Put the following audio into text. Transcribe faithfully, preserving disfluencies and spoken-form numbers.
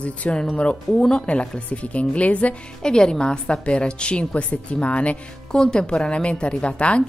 Posizione numero uno nella classifica inglese e vi è rimasta per cinque settimane, contemporaneamente arrivata anche